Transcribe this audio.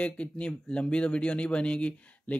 इतनी लंबी तो वीडियो नहीं बनेगी, लेकिन।